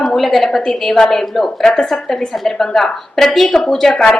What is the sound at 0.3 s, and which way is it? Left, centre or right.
A woman's voice, centre.